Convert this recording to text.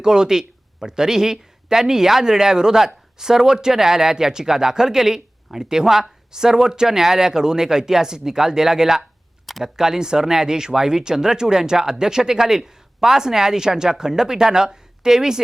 किरकोळ होती, पण तरीही त्यांनी या निर्णयाविरोधात सर्वोच्च न्यायालयात याचिका दाखल केली आणि तेव्हा सर्वोच्च न्यायालयाकडून एक ऐतिहासिक निकाल दिला गेला. तत्कालीन सरन्यायाधीश YV Chandrachud यांच्या अध्यक्षतेखालील 5 न्यायाधीशांच्या खंडपीठानं 23.